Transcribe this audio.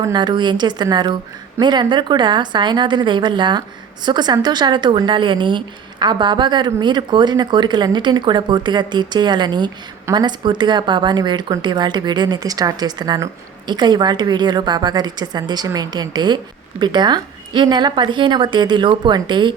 ఉన్నారు? ఏం చేస్తున్నారు? మీరందరూ కూడా సాయినాథుని దయవల్ల సుఖ సంతోషాలతో ఉండాలి అని, ఆ బాబాగారు మీరు కోరిన కోరికలన్నిటిని కూడా పూర్తిగా తీర్చేయాలని మనస్ఫూర్తిగా బాబాని వేడుకుంటూ ఇవాళ వీడియోని అయితే స్టార్ట్ చేస్తున్నాను. ఇక ఇవాళ వీడియోలో బాబాగారు ఇచ్చే సందేశం ఏంటి అంటే, బిడ్డ, ఈ నెల 15వ తేదీ లోపు అంటే